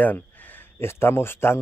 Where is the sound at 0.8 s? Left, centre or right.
Left.